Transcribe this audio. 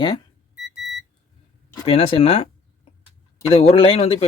இப்போ என்ன செய்யணும்னா, இது ஒரு லைன் வந்து இப்போ.